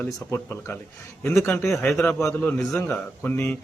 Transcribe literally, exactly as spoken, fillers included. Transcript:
Support పలకాలి. ఎందుకంటే హైదరాబాద్లో నిజంగా కొన్ని.